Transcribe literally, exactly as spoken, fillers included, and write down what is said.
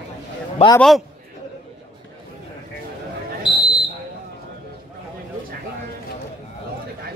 Ba bốn.